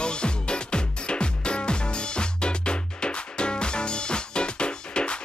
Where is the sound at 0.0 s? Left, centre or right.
Left.